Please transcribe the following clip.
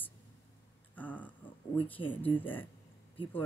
We can't do that. People